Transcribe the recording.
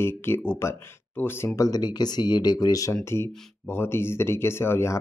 Cake के ऊपर। तो सिंपल तरीके से ये डेकोरेशन थी, बहुत ईजी तरीके से। और यहाँ।